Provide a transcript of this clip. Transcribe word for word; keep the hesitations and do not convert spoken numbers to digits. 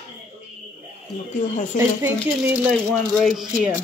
Lo que ibas a decir. I think you need like one right here.